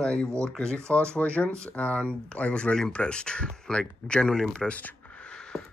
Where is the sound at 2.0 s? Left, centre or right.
Left.